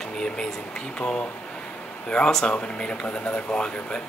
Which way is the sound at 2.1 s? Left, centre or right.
Centre.